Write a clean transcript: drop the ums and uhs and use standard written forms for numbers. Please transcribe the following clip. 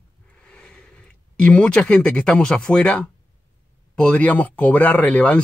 Y mucha gente que estamos afuera podríamos cobrar relevancia.